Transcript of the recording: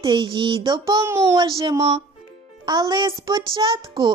Їй допоможемо. Але спочатку